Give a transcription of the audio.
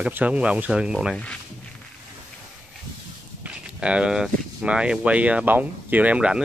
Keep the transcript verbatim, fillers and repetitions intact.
Cấp sớm vào ông Sơn bộ này. À, mai em quay bóng, chiều nay em rảnh.